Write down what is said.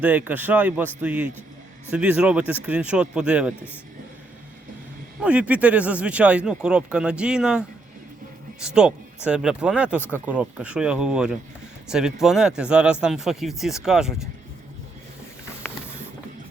Деяка шайба стоїть. Собі зробите скріншот, подивитесь. Ну, в Юпітері зазвичай, ну, коробка надійна. Стоп! Це, бля, планетовська коробка, що я говорю? Це від планети. Зараз там фахівці скажуть.